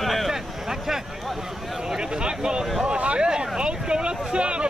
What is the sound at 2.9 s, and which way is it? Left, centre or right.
Speech, right.